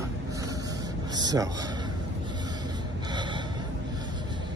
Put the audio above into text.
So.